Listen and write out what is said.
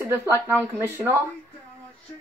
The SmackDown Commissioner.